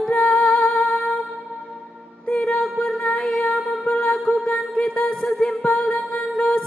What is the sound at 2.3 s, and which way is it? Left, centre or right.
Music, left.